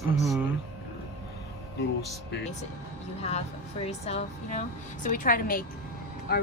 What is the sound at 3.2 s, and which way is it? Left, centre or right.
Speech, centre.